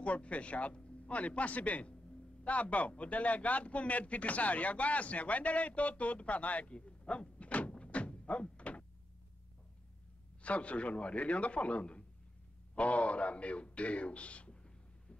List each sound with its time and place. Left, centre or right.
0.0 s speech: left
6.9 s door: left
7.8 s thunk: left
10.4 s speech: left
14.5 s a sound: left